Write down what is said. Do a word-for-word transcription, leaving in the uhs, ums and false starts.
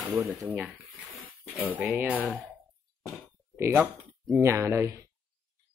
Luôn ở trong nhà. Ở cái cái góc nhà đây.